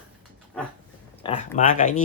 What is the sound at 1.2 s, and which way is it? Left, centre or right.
Speech, centre.